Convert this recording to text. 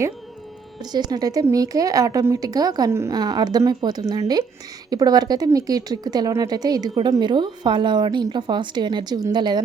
చేసినట్టయితే మీకే ఆటోమేటిక్గా అర్థమైపోతుందండి. ఇప్పటి వరకు అయితే మీకు ఈ ట్రిక్ తెలియనట్టయితే ఇది కూడా మీరు ఫాలో అవ్వండి. ఇంట్లో పాజిటివ్ ఎనర్జీ ఉందా లేదా.